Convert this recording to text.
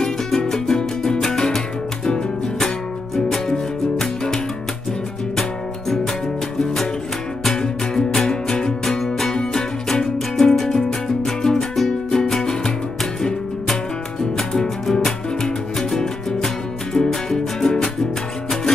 (no speech)